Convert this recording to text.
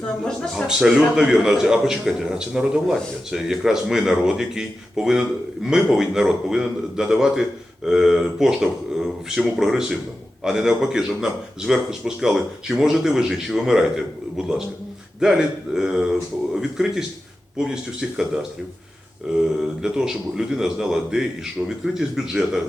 Можна Абсолютно вірно. А почекайте, а це народовладдя. Це якраз ми народ, який повинен, ми повинні, народ повинен надавати поштовх всьому прогресивному, а не навпаки, щоб нам зверху спускали, чи можете ви жити, чи ви вмираєте, будь ласка. Далі відкритість повністю всіх кадастрів, для того, щоб людина знала, де і що, відкритість бюджету.